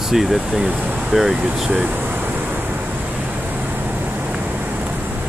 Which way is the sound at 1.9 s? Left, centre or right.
Right.